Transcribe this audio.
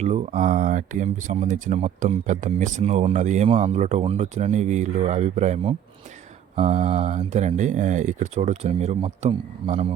ఆ టీఎంపీ సంబంధించిన మొత్తం పెద్ద మిషన్ ఉన్నది ఏమో అందులో ఉండొచ్చునని వీళ్ళు అభిప్రాయము. అంతేనండి. ఇక్కడ చూడొచ్చు మీరు మొత్తం మనము.